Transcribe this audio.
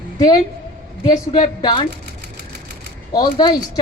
Then they should have done all the.